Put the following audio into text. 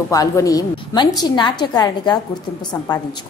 పాల్గొని మంచి నాట్యకారిణిగా గుర్తింపు సంపాదించుకుంది.